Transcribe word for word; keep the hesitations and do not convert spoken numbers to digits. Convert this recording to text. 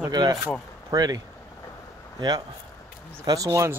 Look at that. Pretty. Yeah. That's the ones.